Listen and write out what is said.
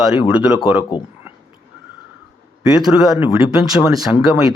గారి విడుదల కొరకు పేతురు గారిని విడిపించమని సంఘమైతే.